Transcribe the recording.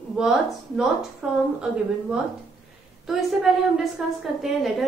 Words not from a given word. तो इससे पहले हम डिस्कस करते हैं लेटर।